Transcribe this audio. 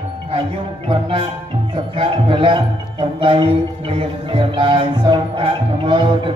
អាយុ វណ្ណៈ សុខៈ ពលៈ កុំបីឃ្លៀងឃ្លាតឡើយ សូមអនុមោទ